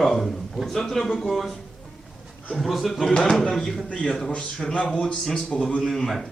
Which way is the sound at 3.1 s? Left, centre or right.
Centre.